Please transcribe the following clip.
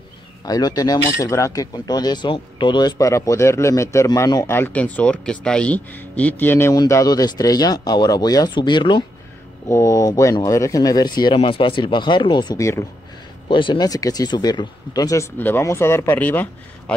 Ahí lo tenemos el bracket con todo eso. Todo es para poderle meter mano al tensor que está ahí. Y tiene un dado de estrella. Ahora voy a subirlo. O bueno, a ver, déjenme ver si era más fácil bajarlo o subirlo. Pues se me hace que sí subirlo. Entonces le vamos a dar para arriba.